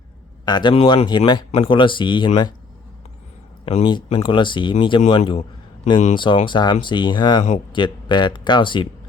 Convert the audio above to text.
จำนวนเห็นไหมมันคนละสีเห็นไหม มันคนละสีมีจำนวนอยู่ 1 2 3 4 5 6 7 8 9 10